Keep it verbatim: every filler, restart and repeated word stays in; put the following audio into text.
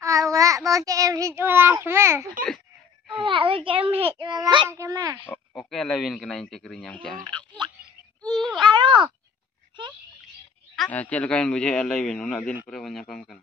ᱚᱲᱟᱜ ᱫᱚ ᱪᱮᱫ ᱮᱢ ᱦᱮᱡ ᱵᱟᱲᱟ ᱠᱟᱱᱟ? ᱚᱲᱟᱜ ᱫᱚ ᱪᱮᱫ ᱮᱢ ᱦᱮᱡ ᱵᱟᱲᱟ ᱠᱟᱱᱟ? ᱚᱠᱚᱭ ᱞᱟᱹᱭᱵᱤᱱ ᱠᱟᱱᱟ ᱤᱧ ᱪᱟᱹᱠᱨᱤ ᱧᱟᱢ ᱠᱮᱜᱼᱟ? ᱤᱧ ᱟᱭᱳ᱾ ᱦᱮᱸ, ᱪᱮᱫ ᱞᱮᱠᱟ ᱵᱤᱱ ᱵᱩᱡᱷᱟᱹᱣᱮᱫᱼᱟ ᱞᱟᱹᱭ ᱵᱤᱱ, ᱩᱱᱟᱹᱜ ᱫᱤᱱ ᱯᱚᱨᱮ ᱵᱚᱱ ᱧᱟᱯᱟᱢ ᱠᱟᱱᱟ᱾